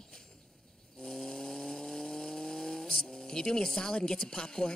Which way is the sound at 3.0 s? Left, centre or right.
Left.